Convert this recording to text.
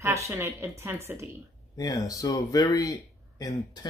Passionate intensity. Yeah, so very intense.